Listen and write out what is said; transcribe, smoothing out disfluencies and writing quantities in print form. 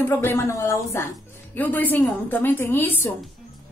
Problema não ela usar. E o 2 em 1 também tem isso?